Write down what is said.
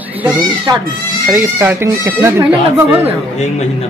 Start में। अरे starting कितना दिन लगभग हो गया? एक महीना।